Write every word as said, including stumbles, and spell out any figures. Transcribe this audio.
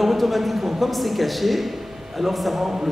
Automatiquement, comme c'est caché, alors ça rend le